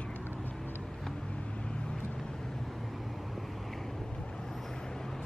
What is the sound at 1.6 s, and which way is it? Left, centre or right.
Vehicle, left.